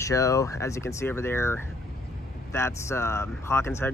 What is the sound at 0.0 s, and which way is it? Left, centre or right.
Speech, centre.